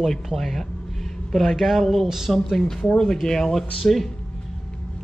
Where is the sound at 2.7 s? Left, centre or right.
Centre.